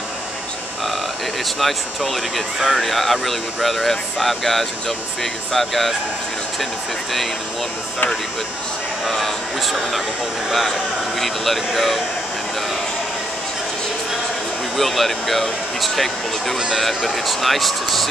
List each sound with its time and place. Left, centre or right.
1.6 s speech: centre
9.0 s speech: centre
11.1 s speech: centre
14.8 s speech: centre
16.5 s speech: centre
17.3 s speech: centre